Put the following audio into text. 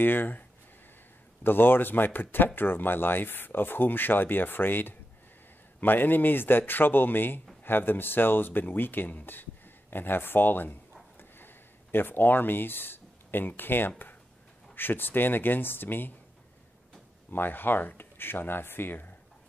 Fear. The Lord is my protector of my life. Of whom shall I be afraid? My enemies that trouble me have themselves been weakened and have fallen. If armies encamp should stand against me, my heart shall not fear.